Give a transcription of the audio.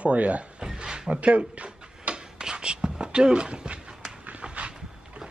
For you. Watch out. Watch out.